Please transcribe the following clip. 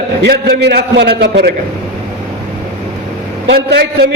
यात जमीन आसमानाचा फरक आहे. पंचायत समिती.